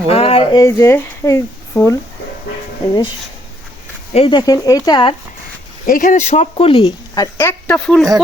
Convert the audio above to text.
আর এই যে এই ফুল, এই দেখেন, এইটার এখানে সব কলি আর একটা ফুল।